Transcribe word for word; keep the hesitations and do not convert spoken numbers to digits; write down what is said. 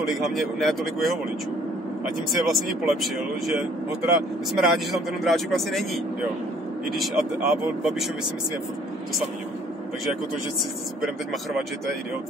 Tolik, hlavně ne tolik u jeho voličů. A tím si je vlastně i polepšil, že ho teda, my jsme rádi, že tam ten Ondráček vlastně není, jo. I když a, a o Babišovi si myslím je furt to samý, jo. Takže jako to, že si, si budeme teď machrovat, že to je idiot.